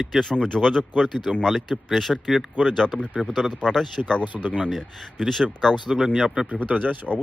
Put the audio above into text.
মালিকের সঙ্গে যোগাযোগ করে তৃতীয় মালিককে প্রেশার ক্রিয়েট করে যাতে আপনি প্রেফেতরাতে পাঠায় সেই কাগজপত্রগুলো নিয়ে। যদি সে কাগজপত্রগুলো নিয়ে আপনার প্রেফেতরা যায়,